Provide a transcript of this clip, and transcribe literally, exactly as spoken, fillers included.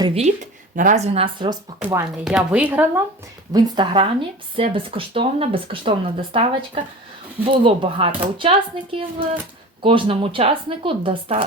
Привіт! Наразі у нас розпакування. Я виграла в інстаграмі, все безкоштовно, безкоштовна доставочка. Було багато учасників. Кожному учаснику доста-